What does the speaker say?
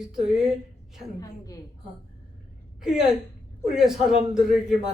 그리스도의 향기. 향기. 그러니까 우리가 사람들에게.